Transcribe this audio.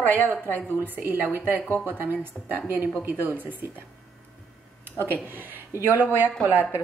Rallado trae dulce y la agüita de coco también viene un poquito dulcecita. Ok, yo lo voy a colar, pero